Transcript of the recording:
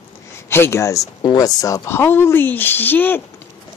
Hey guys, what's up? Holy shit!